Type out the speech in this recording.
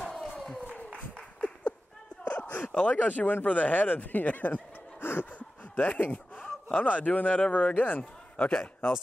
I like how she went for the head at the end. Dang, I'm not doing that ever again. Okay, I'll